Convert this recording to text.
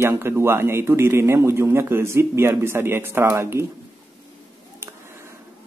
Yang keduanya itu di rename ujungnya ke zip biar bisa diekstra lagi.